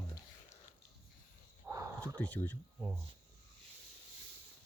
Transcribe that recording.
저쪽도 있지, 그죠? 어.